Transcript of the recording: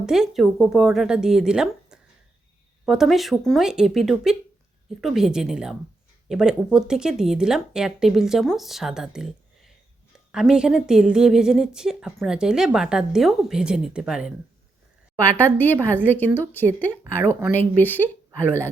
মধ্যে চৌকো পরোটাটা দিয়ে দিলাম। প্রথমে শুকনোয় এপিট ওপিট একটু ভেজে নিলাম। এবারে উপর থেকে দিয়ে দিলাম 1 টেবিল চামচ সাদা তেল। আমি এখানে তেল দিয়ে ভেজে নিচ্ছি, আপনারা চাইলে বাটার দিয়েও ভেজে নিতে পারেন। বাটার দিয়ে ভাজলে কিন্তু খেতে আরও অনেক বেশি ভালো লাগে।